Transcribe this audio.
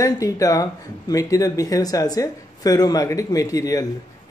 Than theta, material behaves as a ferromagnetic material.